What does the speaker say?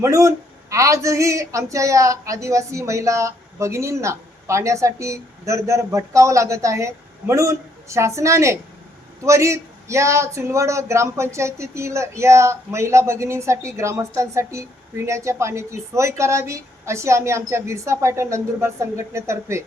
म्हणून आजही आमच्या या आदिवासी महिला भगिनींना पाण्यासाठी दरदर भटकावं लागत आहे. म्हणून शासनाने त्वरित या चुलवड ग्रामपंचायतीतील या महिला भगिनींसाठी, ग्रामस्थांसाठी पिण्याच्या पाण्याची सोय करावी, अशी आम्ही आमच्या बिरसा फायटर नंदुरबार संघटनेतर्फे.